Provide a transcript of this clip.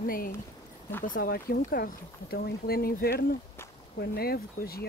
Nem não passava aqui um carro. Então, em pleno inverno, com a neve, com a geada.